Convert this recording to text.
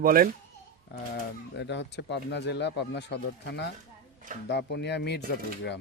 বলেন। এটা হচ্ছে পাবনা জেলা, পাবনা সদর থানা, দাপুনিয়া মির্জাপুর গ্রাম।